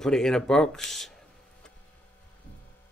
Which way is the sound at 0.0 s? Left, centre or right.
Centre.